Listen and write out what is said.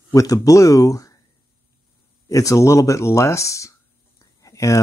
With the blue, it's a little bit less.